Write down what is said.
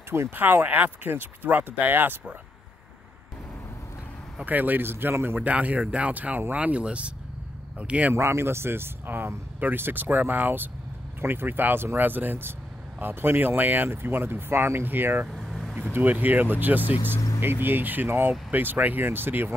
To empower Africans throughout the diaspora. Okay, ladies and gentlemen, we're down here in downtown Romulus. Again, Romulus is 36 square miles, 23,000 residents, plenty of land. If you want to do farming here, you can do it here. Logistics, aviation, all based right here in the city of